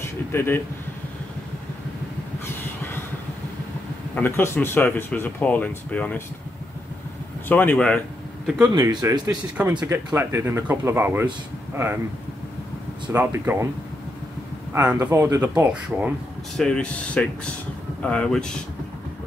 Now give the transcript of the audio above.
It did it. And the customer service was appalling, to be honest. So anyway, the good news is this is coming to get collected in a couple of hours, so that'll be gone. And I've ordered a Bosch one, Series 6, which